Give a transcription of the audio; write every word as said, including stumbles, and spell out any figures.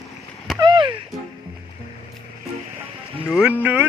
No, no.